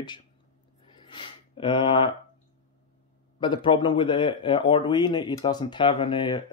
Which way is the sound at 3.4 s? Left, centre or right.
Centre.